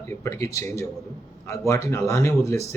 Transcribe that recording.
ఎప్పటికీ చేంజ్ అవ్వదు. వాటిని అలానే వదిలేస్తే.